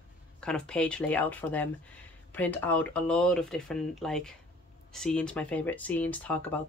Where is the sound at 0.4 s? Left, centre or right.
Centre.